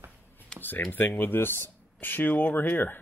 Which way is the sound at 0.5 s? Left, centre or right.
Centre.